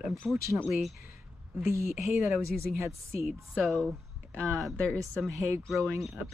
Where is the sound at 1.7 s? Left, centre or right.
Right.